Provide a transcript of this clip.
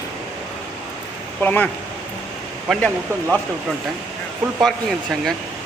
போகலாமா? வண்டி அங்கே விட்டு வந்து லாஸ்ட்டில் விட்டு வந்துட்டேன். ஃபுல் பார்க்கிங் இருந்துச்சு அங்கே.